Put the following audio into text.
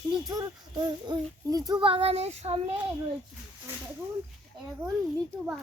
লিচু বাগানের সামনে রয়েছি। তো দেখুন, এরকম লিচু বাগান।